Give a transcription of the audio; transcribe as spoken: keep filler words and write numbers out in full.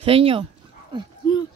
Sa inyo.